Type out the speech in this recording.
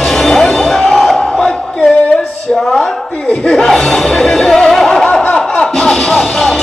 ಆತ್ಮಕ್ಕೆ ಶಾಂತಿ.